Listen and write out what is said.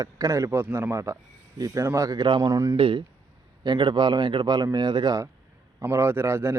పక్కన వెళ్ళిపోతుంది అనమాట. ఈ పెనుమాక గ్రామం నుండి వెంకటపాలెం మీదుగా అమరావతి రాజధాని.